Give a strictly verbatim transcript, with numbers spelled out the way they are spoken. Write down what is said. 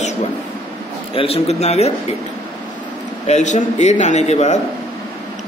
One. L C M कितना आ गया? Eight. L C M eight आने के बाद।